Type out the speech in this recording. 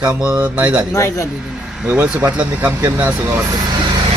कामं नाही झाली का? नाही झालेली नाही. मग वळसे पाटलांनी काम केलं नाही असं का वाटतं?